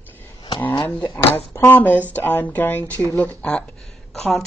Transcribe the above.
And as promised, I'm going to look at